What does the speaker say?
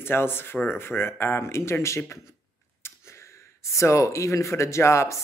Cells for internship. So even for the jobs.